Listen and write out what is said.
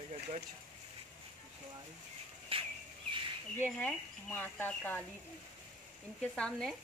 ये है माता काली जी, इनके सामने।